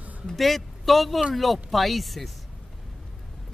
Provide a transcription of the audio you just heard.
De todos los países.